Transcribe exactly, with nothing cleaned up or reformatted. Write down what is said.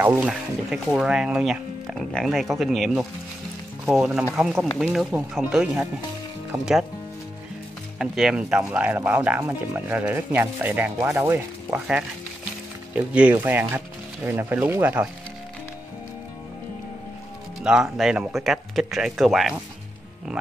Chậu luôn nè, anh chị thấy khô rang luôn nha, chẳng đây có kinh nghiệm luôn, khô nên mà không có một miếng nước luôn, không tưới gì hết nha, không chết. Anh chị em trồng lại là bảo đảm anh chị mình ra rễ rất nhanh, tại đang quá đói, quá khát, kiểu gì phải ăn hết, nên là phải lú ra thôi. Đó, đây là một cái cách kích rễ cơ bản.